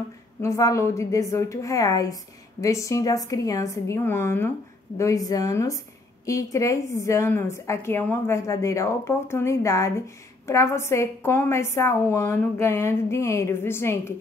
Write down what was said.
No valor de R$ 18, vestindo as crianças de 1 ano, 2 anos e 3 anos. Aqui é uma verdadeira oportunidade para você começar o ano ganhando dinheiro, viu, gente?